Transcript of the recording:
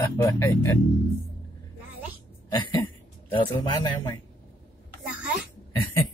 Lah, Leh. Tahu mana emang? Lah.